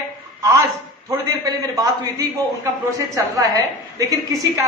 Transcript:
आज थोड़ी देर पहले मेरी बात हुई थी, वो उनका प्रोसेस चल रहा है, लेकिन किसी कारण।